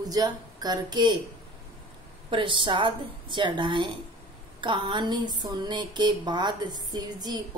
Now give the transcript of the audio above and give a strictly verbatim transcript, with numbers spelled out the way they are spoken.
पूजा करके प्रसाद चढ़ाएं। कहानी सुनने के बाद शिवजी।